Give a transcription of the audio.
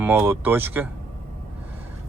Молоточки.